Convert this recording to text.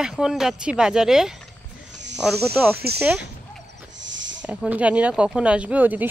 এখন যাচ্ছি বাজারে, অর্ঘ্য তো অফিসে, এখন জানি না কখন আসবে। ও যদি